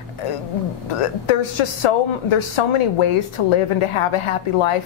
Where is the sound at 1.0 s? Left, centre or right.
Left.